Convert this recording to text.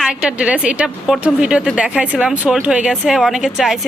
আরেকটা ড্রেস, এটা প্রথম ভিডিওতে দেখাইছিলাম, সোল্ড হয়ে গেছে, অনেকে চাইছে।